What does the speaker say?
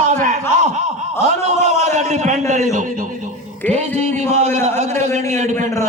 ಅನುಭವದ ಡಿಫೆಂಡರ್ ಇದು. ಕೆಜಿ ವಿಭಾಗದ ಅಗ್ರಗಣ್ಯ ಡಿಫೆಂಡರ್.